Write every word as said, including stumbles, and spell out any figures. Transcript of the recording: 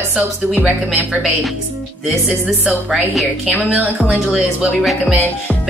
What soaps do we recommend for babies? This is the soap right here. Chamomile and calendula is what we recommend.